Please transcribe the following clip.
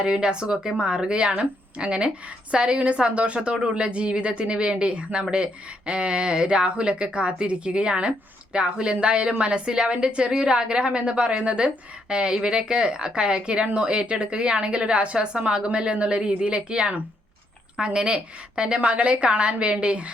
സരയുവിന്റെ അസുഖമൊക്കെ മാറുകയാണ്. അങ്ങനെ സരയുവിന് സന്തോഷത്തോടുള്ള ജീവിതത്തിന് വേണ്ടി നമ്മുടെ രാഹുലൊക്കെ കാത്തിരിക്കുകയാണ്. രാഹുൽ എന്തായാലും മനസ്സിൽ അവന്റെ ചെറിയൊരു ആഗ്രഹം എന്ന് പറയുന്നത് ഇവരൊക്കെ കിരൺ ഏറ്റെടുക്കുകയാണെങ്കിൽ ഒരു ആശ്വാസമാകുമല്ലോ എന്നുള്ള രീതിയിലൊക്കെയാണ്. അങ്ങനെ തന്റെ മകളെ കാണാൻ വേണ്ടി